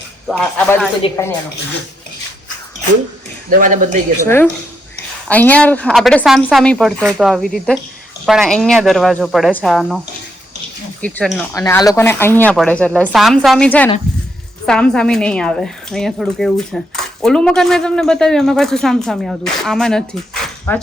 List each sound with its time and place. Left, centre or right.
0.3 s a woman's voice: centre
3.5 s speech: right
5.3 s speech: centre
11.0 s speech: centre